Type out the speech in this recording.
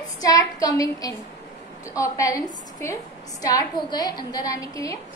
Start coming in, और parents फिर start हो गए अंदर आने के लिए।